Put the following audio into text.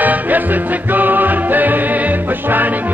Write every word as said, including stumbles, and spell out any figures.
Yes, it's a good day for shining.